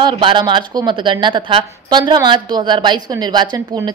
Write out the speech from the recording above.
और 12 मार्च को मतगणना तथा 15 मार्च 2022 को निर्वाचन पूर्ण।